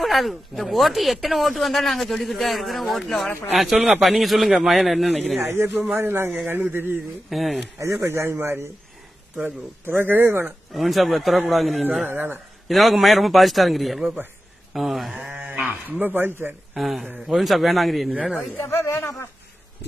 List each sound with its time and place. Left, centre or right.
0.0 s speech: centre
5.4 s speech: right
7.2 s speech: centre
7.8 s speech: right
9.4 s speech: right
10.7 s speech: centre
12.0 s speech: right
12.6 s speech: centre
15.2 s speech: right
16.7 s speech: centre
18.7 s speech: left